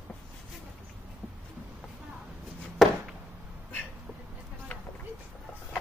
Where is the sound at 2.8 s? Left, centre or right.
Centre.